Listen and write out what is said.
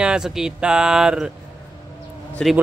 Sekitar 1.800.